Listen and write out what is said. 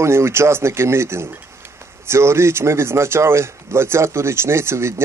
Шановні учасники мітингу, цьогоріч ми відзначали 20-ту річницю від дня.